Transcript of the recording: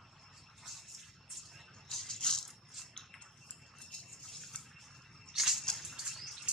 (no speech)